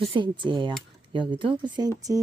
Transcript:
9cm예요. 여기도 9cm.